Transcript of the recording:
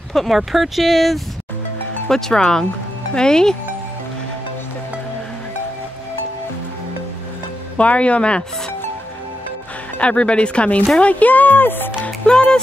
Put more perches. What's wrong? Hey? Why are you a mess? Everybody's coming. They're like, yes, let us